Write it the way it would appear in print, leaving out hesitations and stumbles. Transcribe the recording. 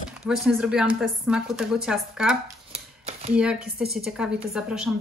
Właśnie zrobiłam test smaku tego ciastka i jak jesteście ciekawi, to zapraszam.